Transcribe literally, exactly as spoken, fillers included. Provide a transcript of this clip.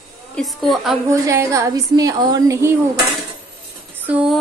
इसको अब हो जाएगा, अब इसमें और नहीं होगा। सो।